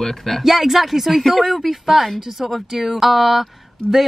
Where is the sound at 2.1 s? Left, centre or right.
Centre.